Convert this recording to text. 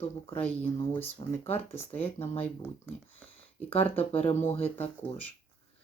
В Україну. Ось вони, карти стоять на майбутнє. І карта перемоги також.